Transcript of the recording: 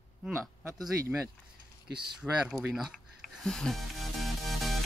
Na, hát ez így megy. Kis verhovina.